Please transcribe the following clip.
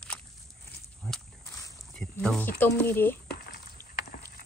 เจ็บโต ขี้ตมนี่ดิ